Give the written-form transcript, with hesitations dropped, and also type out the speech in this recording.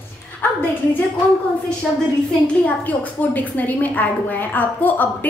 अब देख लीजिए कौन कौन से शब्द रिसेंटली आपकी ऑक्सफोर्ड डिक्शनरी में ऐड हुए हैं। आपको अपडेट।